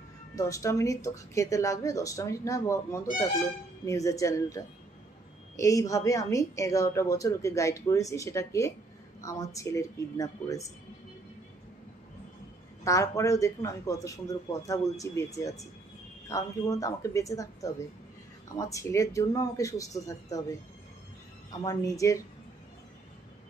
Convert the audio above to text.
10টা মিনিট তো খেতে লাগবে, 10টা মিনিট না বন্ধ থাকলো নিউজের চ্যানেলটা। এইভাবে আমি 11টা বছর ওকে গাইড করেছি। সেটাকে আমার ছেলের কিডন্যাপ করেছে। তারপরেও দেখুন আমি কত সুন্দর কথা বলছি, বেঁচে আছি। কারণ কি বলুন তো, আমাকে বেঁচে থাকতে হবে, আমার ছেলের জন্য আমাকে সুস্থ থাকতে হবে, আমার নিজের।